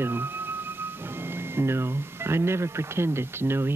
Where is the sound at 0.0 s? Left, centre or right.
Right.